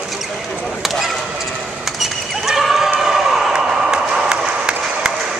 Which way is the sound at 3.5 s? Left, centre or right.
Centre.